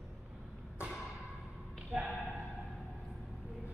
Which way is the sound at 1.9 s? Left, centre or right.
Centre.